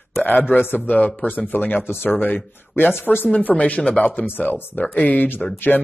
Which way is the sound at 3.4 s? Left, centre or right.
Left.